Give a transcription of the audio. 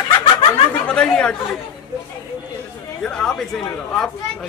उनको कुछ पता ही नहीं एक्चुअली। यार आप एक सेकंड इधर आओ, आप।